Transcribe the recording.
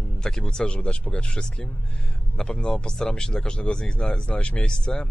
Taki był cel, żeby dać pograć wszystkim. Na pewno postaramy się dla każdego z nich znaleźć miejsce.